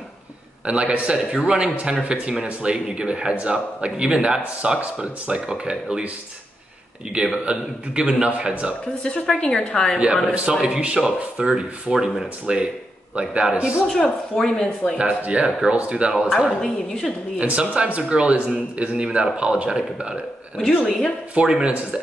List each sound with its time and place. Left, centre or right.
0.7 s a man's voice: right
7.1 s a man's voice: right
9.0 s a woman's voice: centre
10.5 s a man's voice: centre
13.8 s speech: centre
15.0 s a man's voice: right
16.1 s speech: centre
16.6 s speech: centre
17.4 s a man's voice: right
20.6 s speech: centre
21.4 s a man's voice: centre